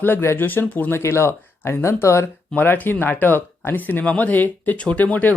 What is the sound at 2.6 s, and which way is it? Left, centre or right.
Speech, left.